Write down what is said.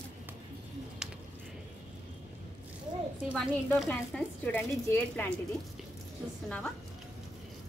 So ఇవన్నీ indoor plants friends. చూడండి, jade plant ఇది, చూస్తున్నావా?